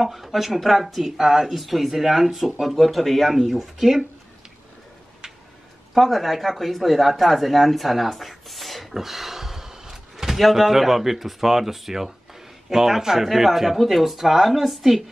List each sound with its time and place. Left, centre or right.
0.0 s speech: centre
3.3 s a man's voice: centre
5.9 s a man's voice: centre